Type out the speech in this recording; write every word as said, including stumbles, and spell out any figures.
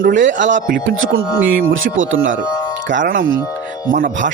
అలా పిలిపించుకుని మురిసిపోతున్నారు. కారణం మన భాష.